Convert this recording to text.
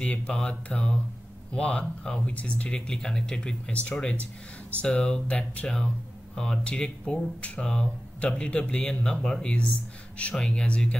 Path 1, which is directly connected with my storage. So that direct port WWN number is showing, as you can.